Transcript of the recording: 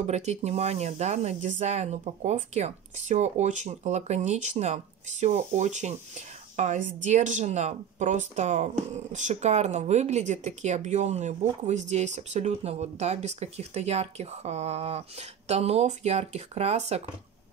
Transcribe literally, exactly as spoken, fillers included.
Обратить внимание, да, на дизайн упаковки. Все очень лаконично, все очень а, сдержанно, просто шикарно выглядит. Такие объемные буквы здесь, абсолютно вот, да, без каких-то ярких а, тонов, ярких красок.